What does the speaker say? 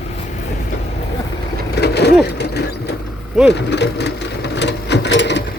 โอ้ โอ้